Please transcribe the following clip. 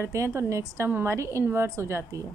करते हैं तो नेक्स्ट टर्म हमारी इन्वर्स हो जाती है।